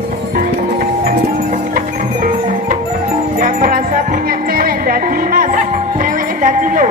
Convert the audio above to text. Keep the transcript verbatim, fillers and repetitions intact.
Yang merasa punya cewek dadi mas, ceweknya dadi lo.